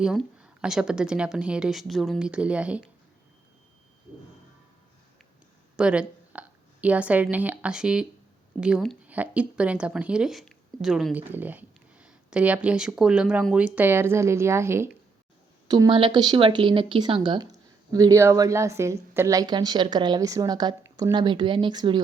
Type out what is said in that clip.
घेऊन अशा पद्धतीने आपण हे रेष जोडून घेतलेली आहे. परत या साईडने हे अशी घेऊन ह्या इथपर्यंत आपण ही रेष जोडून घेतलेली आहे. तरी आपली अशी कोलम रांगोळी तयार झालेली आहे. तुम्हाला कशी वाटली नक्की सांगा. व्हिडिओ आवडला असेल तर like and share करायला विसरू नका. पुन्हा भेटूया नेक्स्ट व्हिडिओ.